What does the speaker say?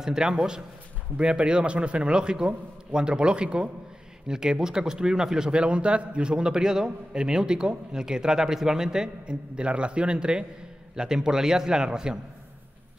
Entre ambos, un primer periodo más o menos fenomenológico o antropológico, en el que busca construir una filosofía de la voluntad, y un segundo periodo, hermenéutico, en el que trata principalmente de la relación entre la temporalidad y la narración.